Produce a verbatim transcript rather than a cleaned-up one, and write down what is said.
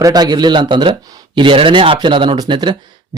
ಆಗಿರ್ಲಿಲ್ಲ ಅಂತಂದ್ರೆ ಇಲ್ಲಿ ಎರಡನೇ ಆಪ್ಷನ್ ಅದ ನೋಡಿ ಸ್ನೇಹಿತರೆ.